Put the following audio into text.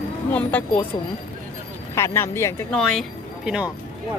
งัวมันตะโกสุม ขาดน้ำเลี้ยงจักหน่อย พี่น้อง